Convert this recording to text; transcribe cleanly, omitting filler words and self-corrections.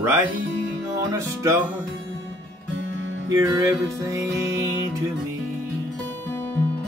Riding on a star, you're everything to me.